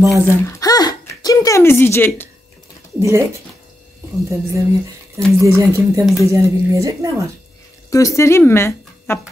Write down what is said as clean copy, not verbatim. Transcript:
Bazen. Heh, kim temizleyecek? Dilek. Onu temizleyeceğin, kimin temizleyeceğini bilmeyecek ne var? Göstereyim mi? Yap.